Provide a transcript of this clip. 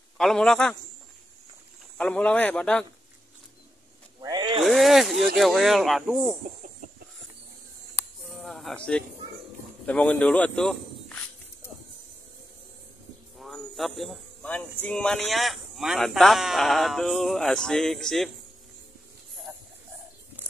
Kalem heula, Kang. Kalem heula we badag. Weh, ieu ge wel, aduh. Wah, asik. Temongin dulu atuh. Mantap ya mah. Mancing mania, mantap. Mantap. Aduh, asik, sip.